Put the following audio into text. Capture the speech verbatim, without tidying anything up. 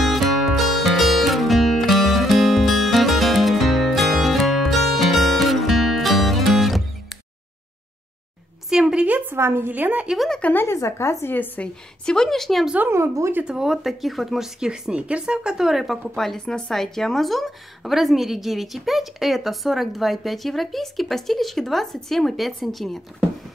Всем привет, с вами Елена, и вы на канале Заказ ю эс эй. Сегодняшний обзор мой будет вот таких вот мужских сникерсов, которые покупались на сайте Amazon в размере девять и пять, это сорок два и пять европейский, по стилечке двадцать семь и пять сантиметров.